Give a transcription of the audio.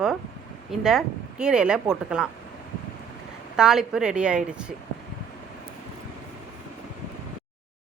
இந்த கீரையில் போட்டுக்கலாம். தாளிப்பு ரெடி ஆயிடுச்சு.